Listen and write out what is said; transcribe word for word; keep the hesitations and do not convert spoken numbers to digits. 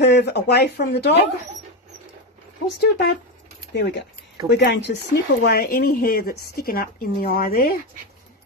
Curve away from the dog. Hold still, bud. There we go. We're going to snip away any hair that's sticking up in the eye there.